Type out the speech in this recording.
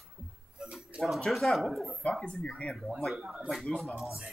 Josiah, what the fuck is in your hand, bro? I'm like losing my mind.